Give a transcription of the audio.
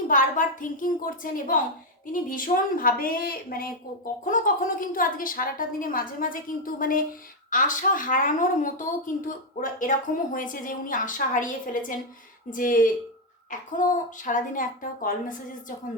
বারবার থিঙ্কিং করছেন এবং তিনি ভীষণভাবে মানে কখনো কখনো কিন্তু আজকে সারাটা দিনে মাঝে মাঝে কিন্তু মানে আশা হারানোর মতো কিন্তু ওরা এরকমও হয়েছে যে উনি আশা হারিয়ে ফেলেছেন যে এখনও সারাদিনে একটা কল মেসেজেস যখন।